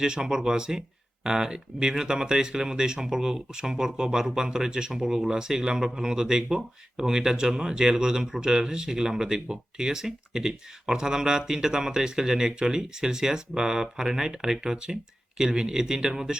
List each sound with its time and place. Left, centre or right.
0.0 s speech: centre